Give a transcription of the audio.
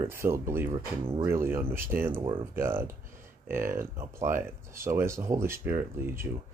Spirit-filled believer can really understand the Word of God and apply it. So as the Holy Spirit leads you,